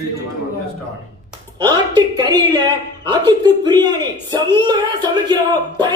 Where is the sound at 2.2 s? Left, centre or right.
Centre.